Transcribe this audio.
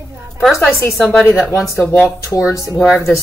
First, I see somebody that wants to walk towards wherever this